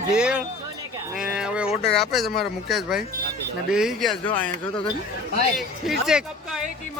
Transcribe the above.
ભેળ ને હવે ઓર્ડર આપે છે અમારા મુકેશભાઈ ને બેહી ગયા. જો અહીંયા જો તો ખરી. ફિર સે.